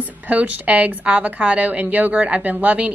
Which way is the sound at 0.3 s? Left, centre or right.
Right.